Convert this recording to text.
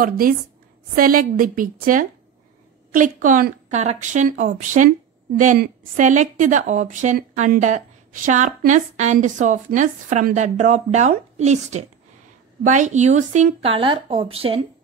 For this, select the picture, click on correction option, then select the option under sharpness and softness from the drop down list. By using color option,